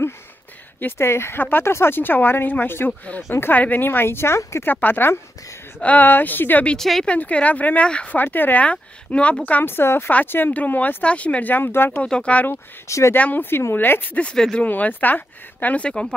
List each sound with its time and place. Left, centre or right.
0.9 s speech: left
4.4 s speech: left
4.6 s speech: left
6.8 s speech: centre
7.1 s speech: left
8.2 s speech: left
9.5 s speech: left
12.0 s speech: centre
12.8 s speech: left
13.1 s speech: left
14.3 s speech: centre
14.6 s speech: left
15.9 s speech: centre